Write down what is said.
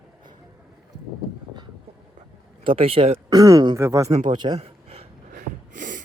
Topię się we własnym pocie.